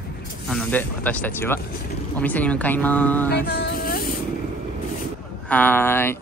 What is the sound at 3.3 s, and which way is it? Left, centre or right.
Music, left.